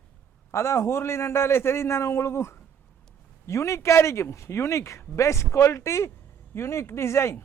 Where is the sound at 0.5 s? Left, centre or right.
Left.